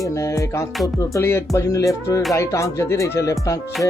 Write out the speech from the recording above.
અને એક આંખ તો ટોટલી એક બાજુની લેફ્ટ રાઈટ આંખ જતી રહી છે, લેફ્ટ આંખ છે.